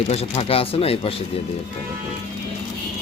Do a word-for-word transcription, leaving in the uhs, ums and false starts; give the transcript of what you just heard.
এই পাশে ফাঁকা আছে না, এই পাশে দিয়ে দিই একটা, দেখেন।